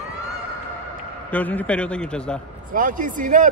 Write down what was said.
Dördüncü periyoda gireceğiz daha. Sakin Sinem.